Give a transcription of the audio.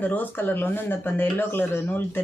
இந்த ரோஸ் கலரில் வந்து இந்த எல்லோ கலர் நூல்.